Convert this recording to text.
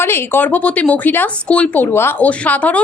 ফলে গর্ভবতী মহিলা, স্কুল পড়ুয়া ও সাধারণ।